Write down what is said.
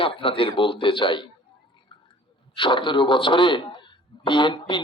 আপনাদের বলতে চাই, 17 বছরে বিএনপি।